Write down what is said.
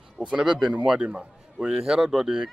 O fana bɛ bɛn nin mois de ma. O ye hɛrɛ dɔ de ye.